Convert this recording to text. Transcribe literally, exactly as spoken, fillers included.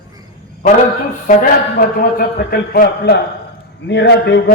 परंतु सगळ्यात महत्वाचा प्रकल्प आपला नीरा देवघर.